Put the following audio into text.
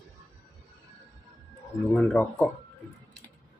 Gulungan rokok.